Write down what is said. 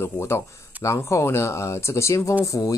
的活动。然后呢，这个先锋服。